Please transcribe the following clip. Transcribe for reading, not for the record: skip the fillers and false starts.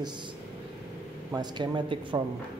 Is my schematic from